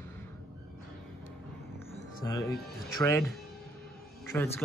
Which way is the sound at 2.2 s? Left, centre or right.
Centre.